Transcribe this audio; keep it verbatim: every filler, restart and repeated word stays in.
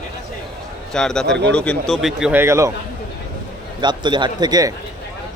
চার দাঁতের গরু কিন্তু বিক্রি হয়ে গেল গাবতলী হাট থেকে।